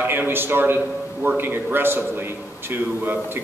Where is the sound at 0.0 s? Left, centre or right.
Right.